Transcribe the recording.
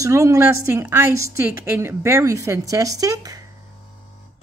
Long Lasting Eye Stick in Berry Fantastic.